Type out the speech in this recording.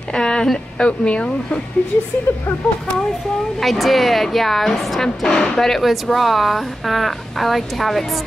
And oatmeal. Did you see the purple cauliflower? I did, yeah, I was tempted, but it was raw. I like to have it